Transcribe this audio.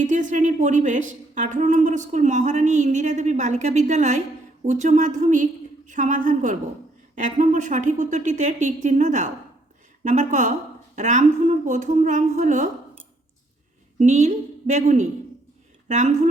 তৃতীয় শ্রেণীর পরিবেশ, 18 নম্বর স্কুল মহারানী ইন্দিরা দেবী বালিকা বিদ্যালয় উচ্চ মাধ্যমিক সমাধান করব। 1 নম্বর সঠিক উত্তরটিতে টিক চিহ্ন দাও। নাম্বার ক, রামধনুর প্রথম রং হল নীল বেগুনি। রামধনু।